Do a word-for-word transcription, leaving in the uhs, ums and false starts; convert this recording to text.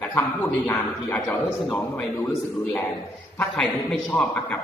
แต่คำพูดลีลาบางทีอาจจะเฮ้ยสนองทำไมดูรู้สึกรุนแรง ถ้าใครที่ไม่ชอบอากับ